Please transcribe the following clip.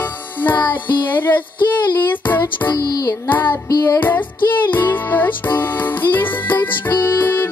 На березке листочки, на березке листочки, листочки.